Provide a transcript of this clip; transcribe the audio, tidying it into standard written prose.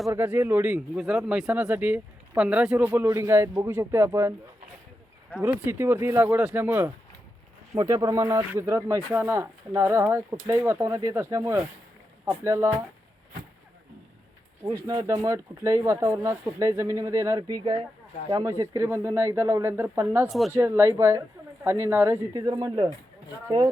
प्रकारचे लोडिंग गुजरात म्हैसाणासाठी 1500 रुपये लोडिंग आहेत. बघू शकतो आपण, ग्रुप शेतीवरती लागवड असल्यामुळं मोठ्या प्रमाणात गुजरात म्हैसाणा नारळ हा कुठल्याही वातावरणात येत असल्यामुळं आपल्याला उष्ण, दमट कुठल्याही वातावरणात, कुठल्याही जमिनीमध्ये येणारं पीक आहे. त्यामुळे शेतकरी बंधूंना एकदा लावल्यानंतर 50 वर्षे लाईफ आहे. आणि नारळ शेती जर म्हटलं तर.